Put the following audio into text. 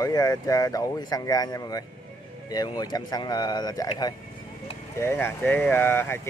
Đổ xăng ra nha mọi người. Về mọi người chăm xăng là chạy thôi. Chế nè, chế 2 kg.